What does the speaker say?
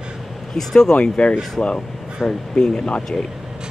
He's still going very slow for being at notch 8.